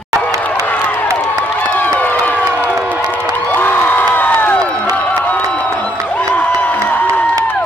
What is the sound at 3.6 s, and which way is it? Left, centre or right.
Crowd, left.